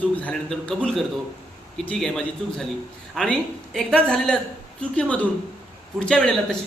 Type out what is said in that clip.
चूक झाल्यानंतर कबूल करतो की ठीक आहे, माझी चूक झाली. आणि एकदा झालेल्या चुकीमधून पुढच्या वेळेला तशी.